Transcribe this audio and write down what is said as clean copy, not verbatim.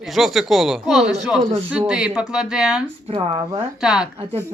Жовте коло. Коло жовте. Коло Сюди жовте. покладемо. Справа. Так. А тепер.